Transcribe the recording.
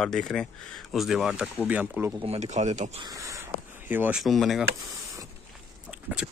देख रहे हैं उस दीवार तक, वो भी आपको लोगों को मैं दिखा देता हूँ। ये वॉशरूम बनेगा। अच्छा।